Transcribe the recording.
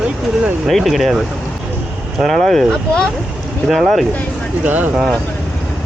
Light கிடையாது. அதனால் இது நல்லா இருக்கு. ஆ.